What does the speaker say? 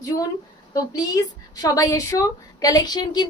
June. তো please সবাই এসো। কালেকশন কিন্তু।